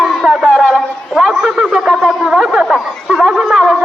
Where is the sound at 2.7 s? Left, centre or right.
Centre.